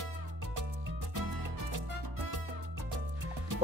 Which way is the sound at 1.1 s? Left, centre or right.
Right.